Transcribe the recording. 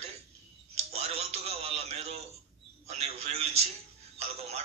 వారి వంతుగా వాళ్ళ మేధో అన్ని ఉపయోగించి వాళ్ళకు.